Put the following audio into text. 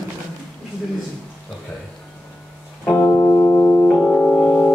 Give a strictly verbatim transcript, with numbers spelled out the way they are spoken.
Keep it easy. Okay.